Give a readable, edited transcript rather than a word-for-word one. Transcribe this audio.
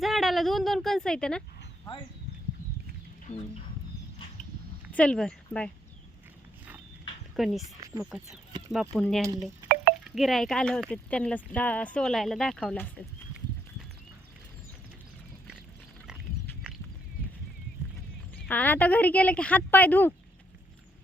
झाडाला दोन दोन कणस आहेत ना. चल बर, बाय. कणीस मकाचं बापूंनी आणले. गिराईक आलं होते, त्यांना सोलायला दाखवलं असेल. आणि आता घरी गेलं की हात पाय धु.